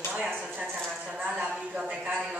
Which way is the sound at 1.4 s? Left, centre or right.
Centre.